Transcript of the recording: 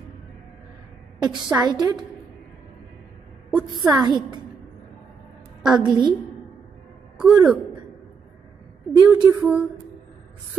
Excited, उत्साहित। Ugly, कुरूप। Beautiful.